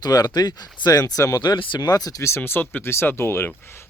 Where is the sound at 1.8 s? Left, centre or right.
Left.